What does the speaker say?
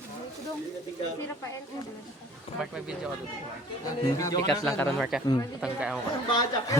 Mark, may video ka doon. Ikat lang karon, Mark. Patangka ako.